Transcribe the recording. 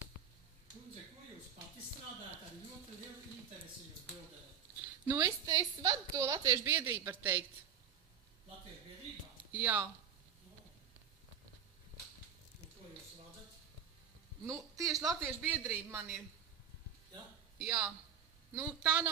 Kundze, ko jūs pati strādājat, ar ļoti lielu interesi jūs bildējat? Nu, es vadu to Latviešu biedrību, var teikt. Latviešu biedrībā? Jā. No. Un ko jūs vadat? Nu, tieši Latviešu biedrība man ir. Ja? Jā. Nu, tā nav.